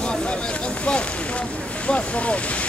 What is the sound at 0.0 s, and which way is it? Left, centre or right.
Boat, centre.